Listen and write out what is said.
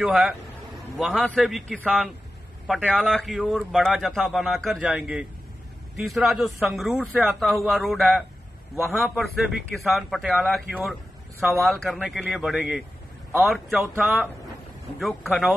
जो है वहां से भी किसान पटियाला की ओर बड़ा जत्था बनाकर जाएंगे। तीसरा जो संगरूर से आता हुआ रोड है वहां पर से भी किसान पटियाला की ओर सवाल करने के लिए बढ़ेंगे। और चौथा जो खनौरी।